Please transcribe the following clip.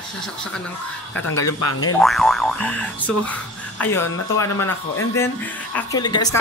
Sasaksakan ng tatanggal yung pangil. So, ayun, natuwa naman ako. And then, actually guys,